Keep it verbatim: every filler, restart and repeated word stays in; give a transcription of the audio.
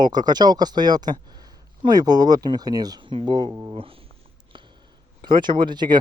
Качалка стояти. Ну і поворотний механізм. Бо, коротше, буде тільки.